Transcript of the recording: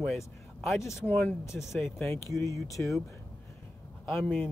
Anyways, I just wanted to say thank you to YouTube. I mean,